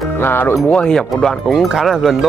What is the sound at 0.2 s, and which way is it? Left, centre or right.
Speech, left.